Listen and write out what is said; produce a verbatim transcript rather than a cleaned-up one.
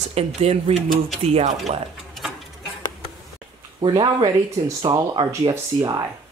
And then remove the outlet. We're now ready to install our G F C I.